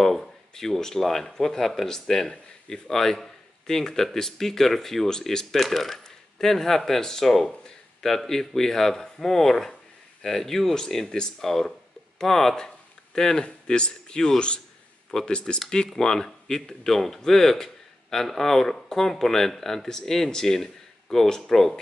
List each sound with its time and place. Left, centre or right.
0.0 s speech: centre